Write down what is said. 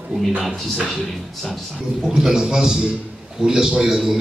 19 20. Asante sana. Kwa kutupa nafasi kuuliza swali la nyongeza.